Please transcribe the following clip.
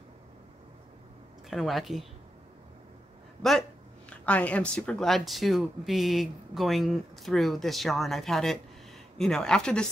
Kind of wacky. But I am super glad to be going through this yarn. I've had it, you know, after this.